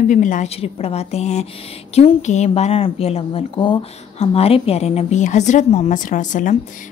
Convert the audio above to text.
भी मिलाद शरीफ पढ़वाते हैं, क्योंकि 12 रबीउल अव्वल को हमारे प्यारे नबी हज़रत मोहम्मद सल्लल्लाहु अलैहि वसल्लम।